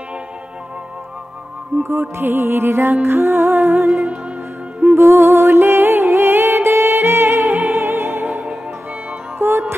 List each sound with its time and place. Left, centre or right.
1.8 s music: right
8.2 s music: right
9.4 s music: right